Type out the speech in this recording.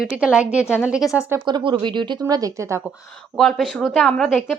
ভিডিওটিতে লাইক দিয়ে চ্যানেলটিকে সাবস্ক্রাইব করে পুরো ভিডিওটি তোমরা দেখতে থাকো। গল্পের শুরুতে আমরা দেখতে